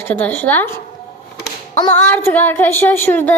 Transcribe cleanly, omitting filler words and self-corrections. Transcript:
Arkadaşlar. Ama artık arkadaşlar şurada.